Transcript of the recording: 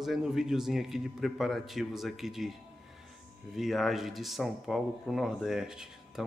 Fazendo um videozinho aqui de preparativos aqui de viagem de São Paulo para o Nordeste.